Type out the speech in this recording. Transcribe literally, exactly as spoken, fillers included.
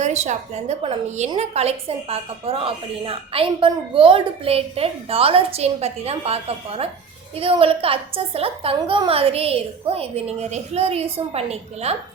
ஷாப்லேருந்து இப்போ நம்ம என்ன கலெக்ஷன் பார்க்க போகிறோம் அப்படின்னா, ஐம்பொன் gold plated dollar chain பற்றி தான் பார்க்க போகிறோம். இது உங்களுக்கு அச்சஸில் தங்கம் மாதிரியே இருக்கும். இது நீங்கள் ரெகுலர் யூஸும் பண்ணிக்கலாம்.